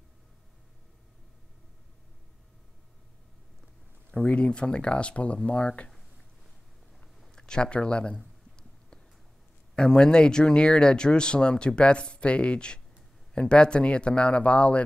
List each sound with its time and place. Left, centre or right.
4.2 s speech: left
7.2 s speech: centre
9.8 s speech: centre